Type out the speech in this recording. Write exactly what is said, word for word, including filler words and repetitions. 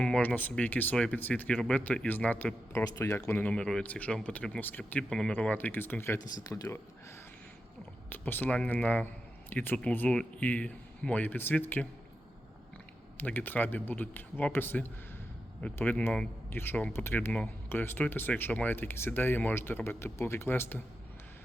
Можна собі якісь свої підсвітки робити і знати просто, як вони нумеруються, якщо вам потрібно в скрипті понумерувати якісь конкретні світлодіоди. От, посилання на і цю тулзу, і мої підсвітки на GitHub будуть в описі. Відповідно, якщо вам потрібно, користуйтеся, якщо маєте якісь ідеї, можете робити pull request и.